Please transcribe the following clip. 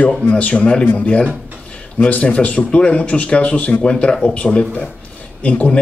Nacional y mundial, nuestra infraestructura en muchos casos se encuentra obsoleta,